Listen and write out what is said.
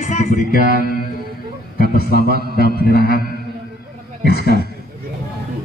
Memberikan kata selamat dan penyerahan SK.